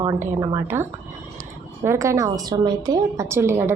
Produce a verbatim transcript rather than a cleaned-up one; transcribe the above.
బాగుంటాయి అన్నమాట. ఎవరికైనా అవసరమైతే పచ్చి ఉల్లిగడ్డ.